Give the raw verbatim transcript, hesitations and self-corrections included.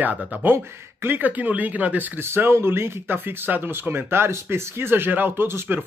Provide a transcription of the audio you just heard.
Tá bom? Clica aqui no link na descrição, no link que está fixado nos comentários, pesquisa geral todos os perfumes.